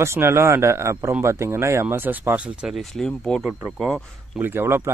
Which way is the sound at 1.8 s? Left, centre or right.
Right.